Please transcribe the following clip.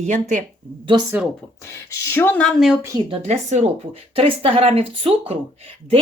До сиропу. Що нам необхідно для сиропу? 300 грамів цукру,